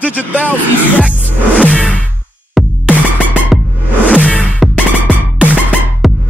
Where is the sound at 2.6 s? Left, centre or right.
Centre.